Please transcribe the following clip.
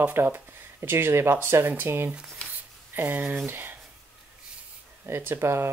Puffed up. It's usually about 17, and it's about